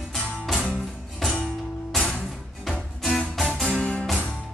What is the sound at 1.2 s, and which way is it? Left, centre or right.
Music, centre.